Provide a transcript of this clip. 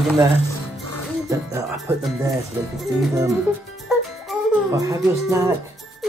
Them there. I put them there so they can see them. But have your snack.